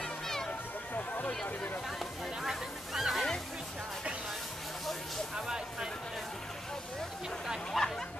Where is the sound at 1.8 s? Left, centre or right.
Centre.